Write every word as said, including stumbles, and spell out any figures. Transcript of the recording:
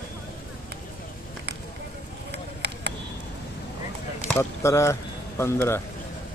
सत्रह पंद्रह।